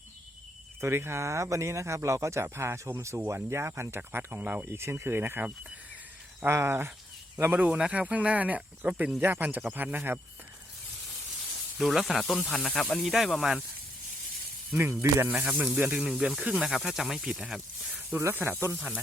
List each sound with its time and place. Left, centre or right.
0.8 s speech: right
4.7 s speech: right
6.5 s speech: right
11.8 s speech: centre
12.5 s speech: centre
14.8 s speech: right
15.4 s speech: centre
18.1 s speech: right